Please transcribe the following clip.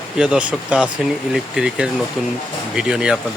প্রিয় দর্শক, তাহসিন ইলেকট্রিকের নতুন ভিডিও নিয়ে আপনাদের।